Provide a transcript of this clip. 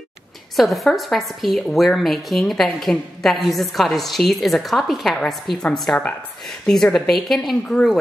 So the first recipe we're making that uses cottage cheese is a copycat recipe from Starbucks. These are the bacon and